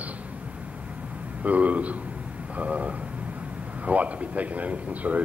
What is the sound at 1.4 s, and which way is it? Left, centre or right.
A man's voice, right.